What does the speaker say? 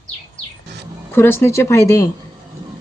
खुरसणीचे फायदे.